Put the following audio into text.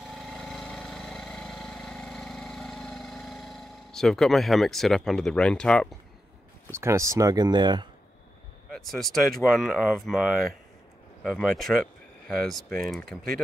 So I've got my hammock set up under the rain tarp. It's kind of snug in there. Stage one of my trip has been completed.